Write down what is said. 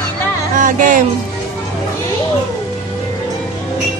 Ah, game.